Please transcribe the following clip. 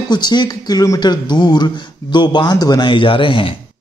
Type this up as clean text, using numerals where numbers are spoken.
कुछ एक किलोमीटर दूर दो बांध बनाए जा रहे हैं।